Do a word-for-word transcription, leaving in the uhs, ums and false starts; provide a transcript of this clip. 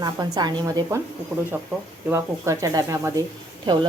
आपण चाळणीमध्ये पण उकडू शकतो किंवा कुकरच्या डब्यामध्ये ठेवलं.